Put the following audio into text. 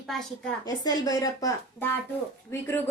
Deepashikha. SL Bhyrappa. Daatu. Vikru.